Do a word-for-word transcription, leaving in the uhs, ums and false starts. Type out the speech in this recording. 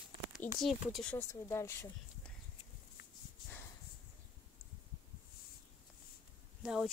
Иди путешествуй дальше. Да, очень.